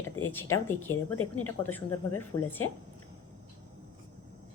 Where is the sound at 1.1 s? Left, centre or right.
Left.